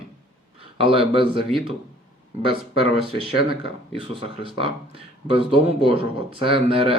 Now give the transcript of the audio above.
Але без завіту, без первосвященика Ісуса Христа, без дому Божого це нереально.